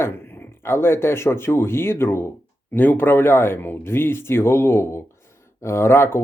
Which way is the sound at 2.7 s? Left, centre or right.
Left.